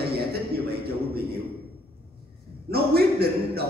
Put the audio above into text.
Giải thích như vậy cho quý vị hiểu. Nó quyết định độ.